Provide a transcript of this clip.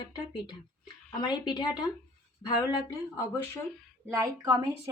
একটা পিঠা। আমার এই পিঠাটা ভালো লাগলে অবশ্যই লাইক, কমেন্ট।